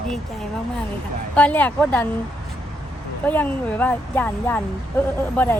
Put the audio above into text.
ดีใจมากๆเลยค่ะ ตอนแรกก็ดัน ก็ยังแบบว่าย่านย่านเออเออเออบ่ได้